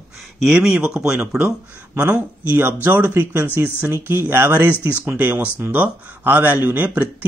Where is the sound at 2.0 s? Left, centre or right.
Right.